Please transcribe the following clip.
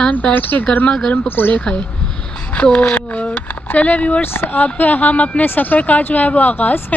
बैठ के गर्मा गर्म पकौड़े खाए। तो चले व्यूअर्स, अब हम अपने सफ़र का जो है वो आगाज़।